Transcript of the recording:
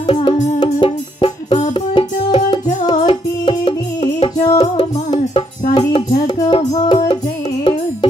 अब तो ज्योति दीजो माँ, सारे जग हो जाए।